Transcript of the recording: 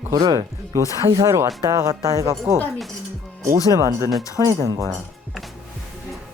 그거를 요 사이사이로 왔다 갔다 해갖고 옷감이 되는 거예요. 옷을 만드는 천이 된 거야.